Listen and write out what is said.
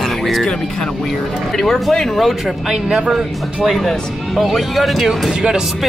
It's going to be kind of weird. We're playing Road Trip. I never play this. But what you got to do is you got to spin.